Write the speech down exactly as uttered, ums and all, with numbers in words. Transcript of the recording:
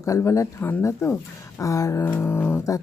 সকালবেলা ঠান্ডা তো, আর তার।